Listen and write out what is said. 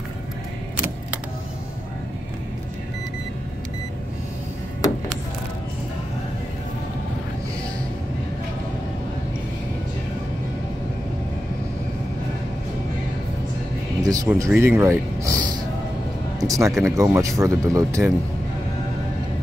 This one's reading right. It's not going to go much further below 10.